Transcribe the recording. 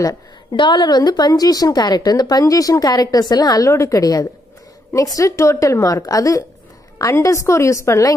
Dollar வந்து punctuation character. இந்த punctuation characters எல்லாம் அலோடு கிடையாது. Next total mark, அது under score use பண்ணலாம்.